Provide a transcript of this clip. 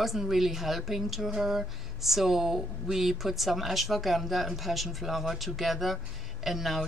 Wasn't really helping to her, so we put some ashwagandha and passionflower together, and now